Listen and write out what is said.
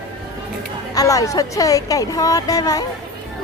อร่อยชดเชยไก่ทอดได้ไหม?